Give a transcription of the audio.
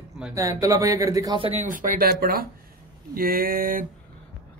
तलहा भाई अगर दिखा सकें, उस पर ही टाइप पड़ा ये।